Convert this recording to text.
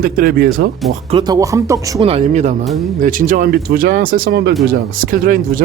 덱들에 비해서 뭐 그렇다고 함떡축은 아닙니다만, 네, 진정한 빛 2장, 세서먼벨 2장, 스킬 드레인 2장.